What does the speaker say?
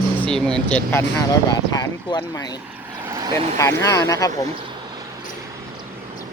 47,500 บาท ฐานพวนใหม่ เป็นฐาน5นะครับผม